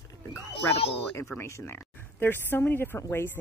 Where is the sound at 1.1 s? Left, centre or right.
Left.